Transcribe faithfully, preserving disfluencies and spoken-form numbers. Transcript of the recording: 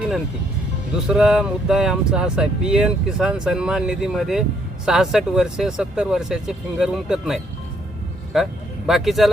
विनंती. दुसरा मुद्दा आहे आमचा असा आहे, पी एम किसान सन्मान निधीमध्ये सहासष्ट वर्षे, सत्तर वर्षाचे फिंगर उमटत नाही का बाकीच्या.